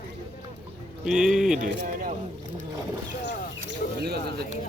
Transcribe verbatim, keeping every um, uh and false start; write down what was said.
Wih.